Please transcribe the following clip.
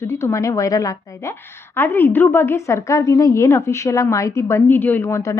ಸುದ್ದಿ ತುಂಬಾ ವೈರಲ್ ಆಗ್ತಾ ಇದೆ. ಆದರೆ ಇದ್ರ ಬಗ್ಗೆ ಸರ್ಕಾರದಿಂದ ಏನು ಅಫಿಷಿಯಲಾಗಿ ಮಾಹಿತಿ ಬಂದಿದೆಯೋ ಇಲ್ವೋ ಅಂತ.